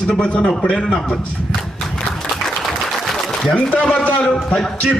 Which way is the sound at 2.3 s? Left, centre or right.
Centre.